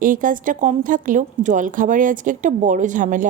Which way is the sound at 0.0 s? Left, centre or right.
Right.